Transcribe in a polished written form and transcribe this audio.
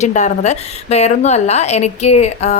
ഉണ്ടായിരുന്നത്. വേറൊന്നുമല്ല, എനിക്ക്